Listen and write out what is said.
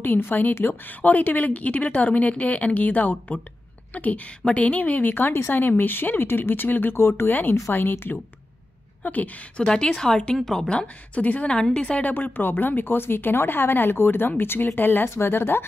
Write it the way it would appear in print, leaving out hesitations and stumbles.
To infinite loop, or it will terminate and give the output. Okay, but anyway, we can't design a machine which will go to an infinite loop. Okay, so that is halting problem. So this is an undecidable problem because we cannot have an algorithm which will tell us whether the